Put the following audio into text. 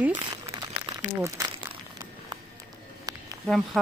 Вот. Прям.